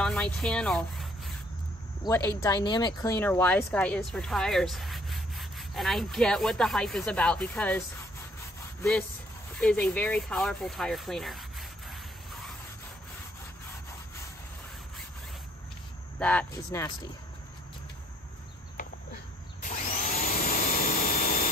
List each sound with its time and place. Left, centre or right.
0.0 s speech: centre
2.0 s speech: centre
9.6 s speech: centre
11.9 s a sound: centre
16.2 s speech: centre
19.6 s vacuum cleaner: left